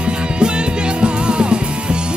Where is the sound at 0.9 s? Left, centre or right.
Right.